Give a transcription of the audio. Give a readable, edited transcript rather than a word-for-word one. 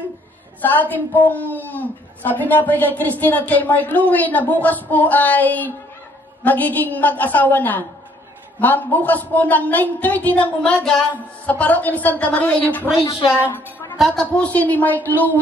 Sa ating pong, sabi nga po kay Christine at kay Mark Louie, na bukas po ay magiging mag-asawa na. Ma'am, bukas po ng 9:30 ng umaga sa Parokya ni Santa Maria Euphrasia, tatapusin ni Mark Louie.